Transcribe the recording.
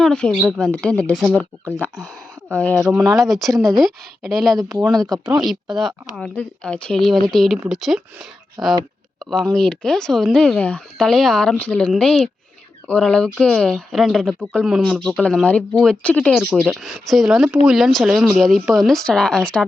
என்னோடய ஃபேவரட் வந்துட்டு இந்த டிசம்பர் பூக்கள் தான். ரொம்ப நாளாக வச்சுருந்தது, இடையில அது போனதுக்கப்புறம் இப்போ தான் வந்து செடியை வந்து தேடி பிடிச்சி வாங்கியிருக்கு. ஸோ வந்து தழைய ஆரம்பிச்சதுலேருந்தே ஓரளவுக்கு ரெண்டு ரெண்டு பூக்கள், மூணு மூணு பூக்கள் அந்த மாதிரி பூ வச்சுக்கிட்டே இருக்கும் இது. ஸோ இதில் வந்து பூ இல்லைன்னு சொல்லவே முடியாது. இப்போ வந்து ஸ்டார்ட்.